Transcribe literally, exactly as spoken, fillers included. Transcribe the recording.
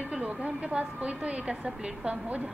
के लोग हैं, उनके पास कोई तो एक ऐसा प्लेटफॉर्म हो जहाँ।